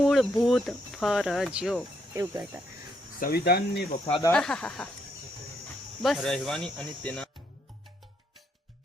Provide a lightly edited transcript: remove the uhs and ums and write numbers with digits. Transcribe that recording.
મૂળભૂત ફરજો એવું કહેતા. સંવિધાનને વફાદાર બસ. રહેવાની અને તેના.